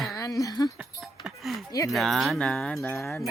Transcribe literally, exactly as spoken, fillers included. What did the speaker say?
ના ના ના.